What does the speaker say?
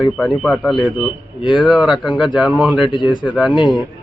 పని పాట లేదు. ఏదో రకంగా జగన్మోహన్ రెడ్డి చేసేదాన్ని.